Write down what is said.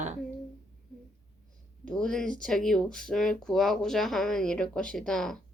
누구든지 자기 목숨을 구하고자 함은 잃을 것이다.